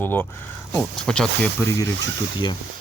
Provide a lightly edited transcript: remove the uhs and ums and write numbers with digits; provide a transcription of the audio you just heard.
Було. Ну, спочатку я перевірив, чи тут є.